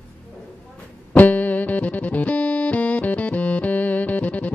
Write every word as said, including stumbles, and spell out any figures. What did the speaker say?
(no speech)